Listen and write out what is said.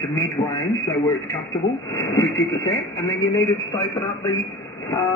To mid-range, so where it's comfortable, 50%, and then you need to just open up the